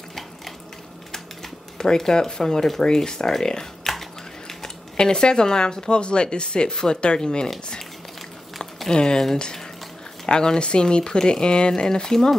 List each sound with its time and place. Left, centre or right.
1.8 s speech: centre
4.9 s speech: centre
8.5 s a sound: centre
8.9 s speech: centre